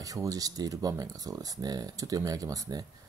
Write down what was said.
表示している場面がそうですね。ちょっと読み上げますね。